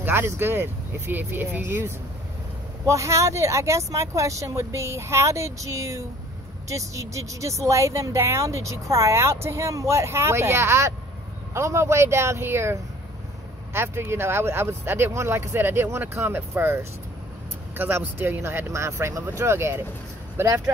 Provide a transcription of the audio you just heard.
God is good if you use him. Well, I guess my question would be, how did you just lay them down? Did you cry out to him? What happened? Well, yeah, on my way down here, after, you know, I didn't want, like I said, I didn't want to come at first because I was still, you know, had the mind frame of a drug addict. But after